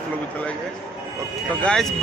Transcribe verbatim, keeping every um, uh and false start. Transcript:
लोग भी चले गए। तो गाइस।